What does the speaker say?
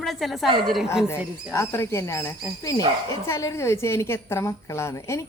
നമ്മുടെ ചില സാഹചര്യങ്ങൾ അനുസരിച്ച്. അത്രയ്ക്ക് തന്നെയാണ്. പിന്നെ ചിലർ ചോദിച്ചാൽ എനിക്ക് എത്ര മക്കളാണ്. എനിക്ക്